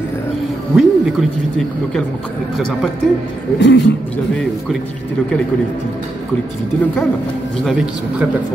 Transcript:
Oui, les collectivités locales vont être très impactées. Vous avez collectivités locales et collectivités locales. Vous en avez qui sont très performantes.